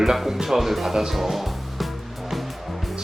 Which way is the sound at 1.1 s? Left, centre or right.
Centre.